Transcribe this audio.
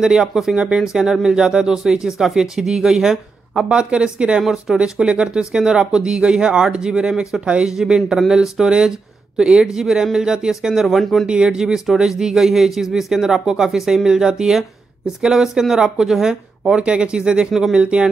अंदर ही आपको fingerprint scanner मिल जाता है दोस्तों, ये चीज़ काफ़ी अच्छी दी गई है। अब बात करें इसकी रैम और स्टोरेज को लेकर, तो इसके अंदर आपको दी गई है 8 GB RAM, 128 GB internal storage. तो 8 GB RAM मिल जाती है इसके अंदर, 128 GB storage दी गई है, ये चीज़ भी इसके अंदर आपको काफ़ी सही मिल जाती है। इसके अलावा इसके अंदर आपको जो है और क्या क्या चीज़ें देखने को मिलती हैं।